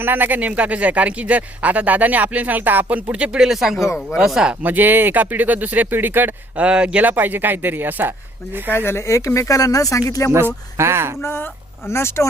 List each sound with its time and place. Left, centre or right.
0.0 s speech: right; by 4.5 s centre
4.6 s speech: right
6.7 s speech: centre
8.7 s speech: left
10.3 s speech: right
11.2 s speech: left